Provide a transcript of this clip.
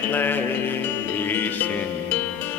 Place in.